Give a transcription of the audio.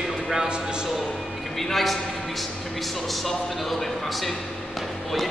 On the ground, so the sort of, you can be nice, you can be sort of soft and a little bit passive, or you